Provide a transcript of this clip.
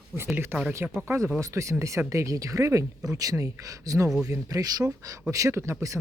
Ось ліхтарик я показувала, 179 гривень ручний. Знову він прийшов. Взагалі тут написано.